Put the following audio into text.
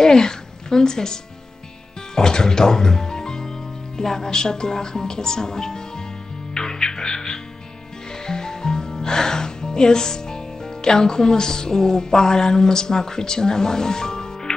Է, ո՞նց ես։ Արդեն տանն եմ։ Լավ է, շատ ուրախ եմ քեզ համար։ Դու ինչպե՞ս ես։ Ես կյանքումս ու պահարանումս մաքրություն եմ անում։ Դու